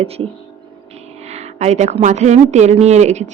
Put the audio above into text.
আর এই দেখো মাথায় আমি তেল নিয়ে রেখেছি।